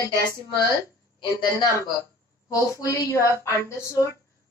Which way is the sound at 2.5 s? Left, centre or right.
Left.